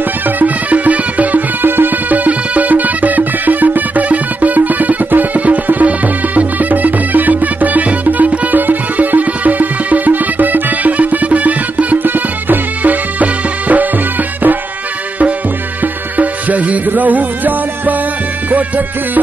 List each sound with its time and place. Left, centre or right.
0.4 s music: right
15.8 s music: right